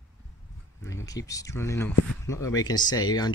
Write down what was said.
And he keeps running off. Not that we can see.